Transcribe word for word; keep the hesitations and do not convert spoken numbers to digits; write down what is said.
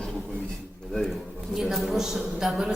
Комісію вже, да, його Ні, на прош... да, ми.